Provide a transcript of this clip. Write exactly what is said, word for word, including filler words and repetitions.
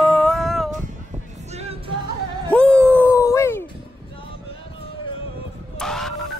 Woo-wee.